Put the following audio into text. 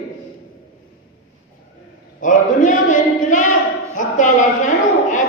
اور دنيا ۾ انقلاب حق تعاليٰ شانه.